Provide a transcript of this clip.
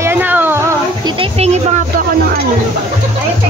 Ayan na, oo. Tita, pingi pa nga po ako ng ano.